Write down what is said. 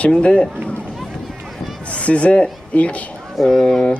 Şimdi size ilk